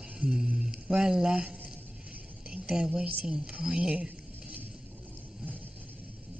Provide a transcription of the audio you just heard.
Well, I think they're waiting for you.